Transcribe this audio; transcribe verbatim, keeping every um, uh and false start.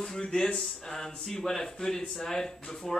Through this and see what I've put inside before.